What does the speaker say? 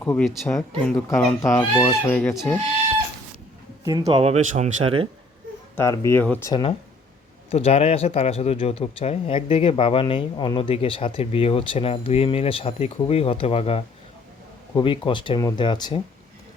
খুব ইচ্ছা, কিন্তু কারণ তার বয়স হয়ে গেছে, কিন্তু অভাবে সংসারে তার বিয়ে হচ্ছে না। তো যারাই আসে তারা শুধু যৌতুক চায়। একদিকে বাবা নেই, অন্যদিকে সাথীর বিয়ে হচ্ছে না। দুই মিলে সাথী খুবই হতভাগা, খুবই কষ্টের মধ্যে আছে।